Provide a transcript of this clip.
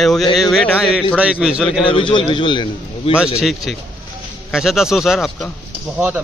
हो गया। ये वेट, हाँ, ये थोड़ा एक विजुअल के लिए। विजुअल, विजुअल लेने दो, वीडियो। बस, ठीक ठीक। कैसा था शो सर आपका? बहुत।